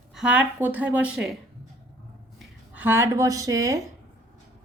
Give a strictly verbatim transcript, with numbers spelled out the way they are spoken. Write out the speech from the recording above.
হাট কোথায় বসে? হাট বসে।